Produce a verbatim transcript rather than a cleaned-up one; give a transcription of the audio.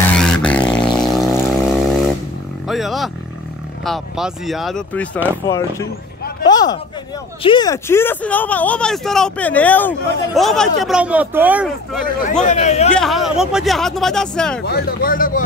Olha lá. Rapaziada, o Twiston é forte, hein? Ó, tira, tira, senão vai, ou vai estourar o pneu, ou vai quebrar o motor. De errado, alguma coisa de errado não vai dar certo. Guarda, guarda agora.